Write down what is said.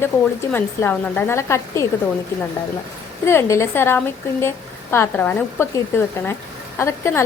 Quality മനസ്സിലാവുന്നുണ്ടായിരുന്നു. നല്ല കട്ടിയൊക്കെ തോന്നിക്കുന്നുണ്ടായിരുന്നു. ഇത് കണ്ടില്ലേ, സെറാമിക്കിന്റെ പാത്രമാണ്, ഉപ്പൊക്കെ ഇട്ട് വെക്കണേ. അതൊക്കെ നല്ല.